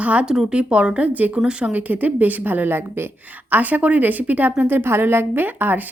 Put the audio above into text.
ভাত, রুটি, পরোটা যে কোনো সঙ্গে খেতে বেশ ভালো লাগবে। আশা করি রেসিপিটা আপনাদের ভালো লাগবে। আর